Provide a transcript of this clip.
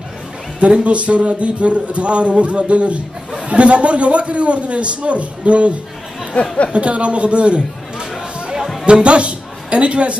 De rimpels worden wat dieper, het haar wordt wat dunner. Ik ben vanmorgen wakker geworden met een snor. Ik bedoel, wat kan er allemaal gebeuren? De dag en ik, wij